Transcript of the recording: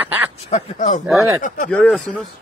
Çakal. Evet. Görüyorsunuz.